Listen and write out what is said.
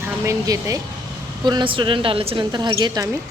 हा main gate आहे. पूर्ण स्टुडंट आल्याच्या नंतर हा गेट आम्ही.